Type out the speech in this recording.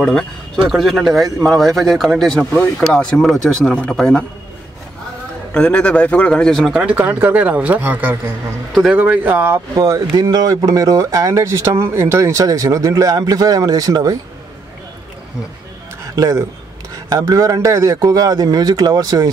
So ఇక్కడ చూసినట్లయితే మన వైఫై కనెక్ట్ చేసినప్పుడు ఇక్కడ ఆ సింబల్ వచ్చేస్తుంది అనమాట పైన. ప్రజెంట్ అయితే వైఫై కూడా కనెక్ట్ చేస్తున్నాం. కనెక్ట్ కరకే రా సార్? हाँ, करके। तो देखो भाई, आप దీనిలో ఇప్పుడు మీరు Android system install చేసిండ్రు, దీంట్లో యాంప్లిఫైర్ ఏమైనా చేసిండ్రా భాయ్? లేదు. యాంప్లిఫైర్ అంటే అది ఎక్కువగా అది మ్యూజిక్ లవర్స్.